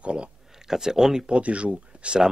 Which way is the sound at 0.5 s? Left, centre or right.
Centre.